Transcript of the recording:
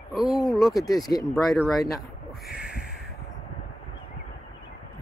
Oh, look at this getting brighter right now.